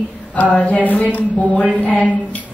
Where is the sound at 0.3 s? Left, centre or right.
Left.